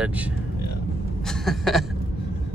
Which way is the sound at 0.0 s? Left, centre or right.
Centre.